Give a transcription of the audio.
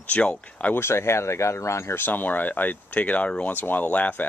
Joke. I wish I had it. I got it around here somewhere. I take it out every once in a while to laugh at.